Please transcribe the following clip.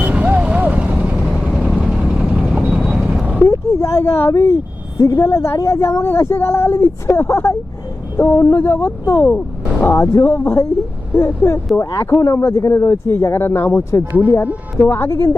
এ কি জায়গা, আমি সিগন্যালে দাঁড়িয়ে আছি, আমাকে এসে গালাগালি দিচ্ছে ভাই, তো অন্য জগৎ তো আজও ভাই। তো এখন আমরা যেখানে রয়েছি এই জায়গাটার নাম হচ্ছে ধুলিয়ান। তো আগে কিন্তু